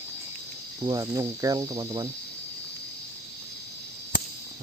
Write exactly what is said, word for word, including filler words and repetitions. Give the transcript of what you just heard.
Buat nyungkel teman-teman.